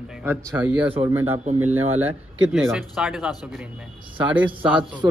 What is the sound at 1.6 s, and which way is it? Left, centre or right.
Speech, right.